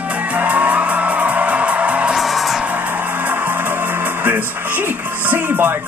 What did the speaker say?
This chic C by